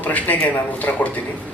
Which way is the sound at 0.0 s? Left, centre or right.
Left.